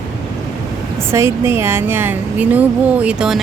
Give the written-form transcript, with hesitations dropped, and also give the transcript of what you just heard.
Side na yan, binubuo ito ng